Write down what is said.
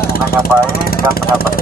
Hubungan yang baik dan mendapat.